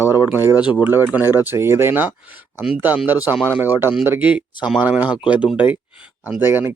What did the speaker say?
Cover పట్టుకొని ఎగరచ్చు, బొడ్లో పెట్టుకొని ఎగరచ్చు, ఏదైనా అంతా అందరూ సమానమే కాబట్టి అందరికీ సమానమైన హక్కులు అయితే ఉంటాయి. అంతేగాని.